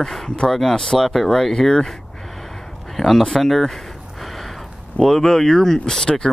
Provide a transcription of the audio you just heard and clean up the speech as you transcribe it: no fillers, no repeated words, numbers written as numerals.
I'm probably gonna slap it right here on the fender. What about your sticker,